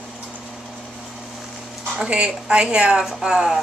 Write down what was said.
Okay, I have